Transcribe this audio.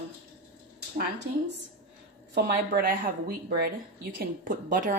Plantains. For my bread, I have wheat bread. You can put butter.